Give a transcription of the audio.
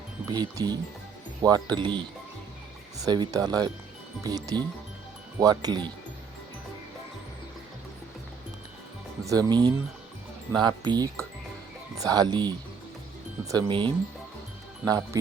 भीती वाटली. सविताला भीती वाटली. जमीन नापीक झाली. जमीन नापीक.